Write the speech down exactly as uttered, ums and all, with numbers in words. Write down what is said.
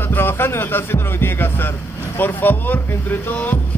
Está trabajando y no está haciendo lo que tiene que hacer. Por favor, entre todos.